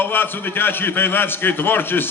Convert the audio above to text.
Палацу дитячої та юнацької творчості.